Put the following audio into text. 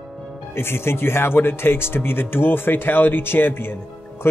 If you think you have what it takes to be the dual fatality champion, click